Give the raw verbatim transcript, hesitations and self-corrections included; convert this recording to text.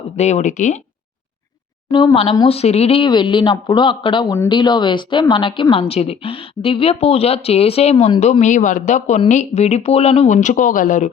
దేవుడికి. మనము షిరిడి వెళ్ళినప్పుడు అక్కడ ఉండిలో వేస్తే మనకి మంచిది. దివ్య పూజ చేసే ముందు మీ వద్ద కొన్ని విడిపూలను ఉంచుకోగలరు.